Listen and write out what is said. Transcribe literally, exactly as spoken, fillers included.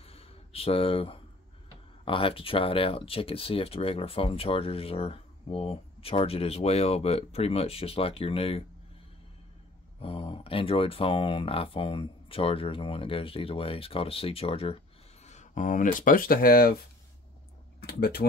So I'll have to try it out, check it, see if the regular phone chargers are will charge it as well. But pretty much just like your new uh, Android phone, iPhone charger is the one that goes either way. It's called a C charger. Um, and it's supposed to have between